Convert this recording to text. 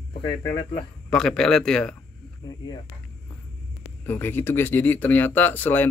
Pakai pelet lah. Pakai pelet ya. Iya. Tuh kayak gitu guys. Jadi ternyata selain